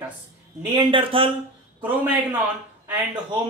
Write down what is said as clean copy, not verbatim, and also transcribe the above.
Neanderthal, Cro-Magnon and Homo.